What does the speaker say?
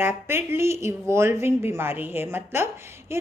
Rapidly evolving बीमारी है, मतलब ये।